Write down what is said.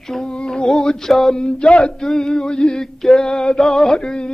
주 잠자들 깨달으니.